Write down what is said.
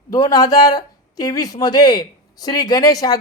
2023मध्ये Shri Ganesh.